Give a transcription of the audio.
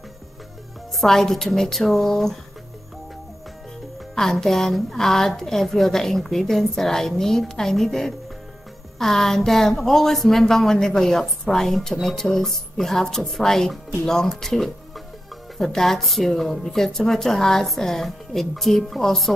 Fry the tomato and then add every other ingredients that I needed. And then always remember, whenever you're frying tomatoes, you have to fry it long too. For that, because tomato has a deep also.